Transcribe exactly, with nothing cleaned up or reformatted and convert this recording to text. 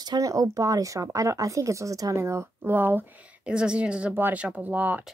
Lusitania or Body Shop. I don't. I think it's Lusitania though. Lol. Because I see it as a body shop a lot.